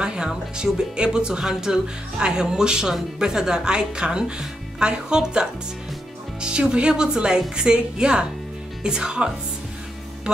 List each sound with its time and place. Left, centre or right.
0.0 s speech: centre